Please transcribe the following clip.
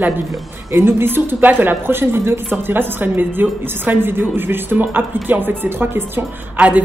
La Bible. Et n'oublie surtout pas que la prochaine vidéo qui sortira, ce sera une vidéo où je vais justement appliquer en fait ces trois questions à des